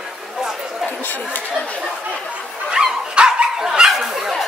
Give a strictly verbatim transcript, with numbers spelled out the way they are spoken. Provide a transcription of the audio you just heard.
Didn't she?